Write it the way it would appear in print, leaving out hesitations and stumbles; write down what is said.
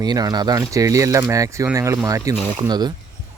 മീനാണ്. അതാണ് ചെളിയെല്ലാം മാക്സിമം ഞങ്ങൾ മാറ്റി നോക്കുന്നത്.